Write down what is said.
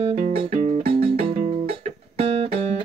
(no speech)